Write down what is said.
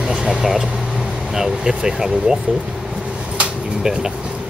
That's not bad. Now, if they have a waffle, even better.